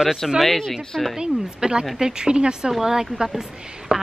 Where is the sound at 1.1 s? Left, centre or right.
Centre.